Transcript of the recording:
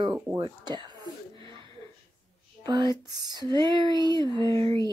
Or deaf. But it's very, very